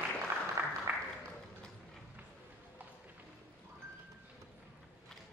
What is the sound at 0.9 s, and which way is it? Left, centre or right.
Applause, right.